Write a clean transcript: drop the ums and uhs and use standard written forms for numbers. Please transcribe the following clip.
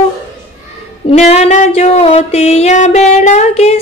ಜ್ಞಾನ ಜ್ಯೋತಿಯ ಬೆಳಗಿಸು.